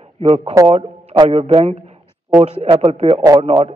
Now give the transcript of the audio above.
your card or your bank supports Apple Pay or not.